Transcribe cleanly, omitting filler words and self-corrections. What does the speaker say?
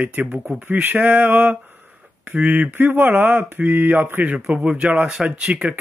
Était beaucoup plus cher. Puis voilà, puis après je peux vous dire la Santic.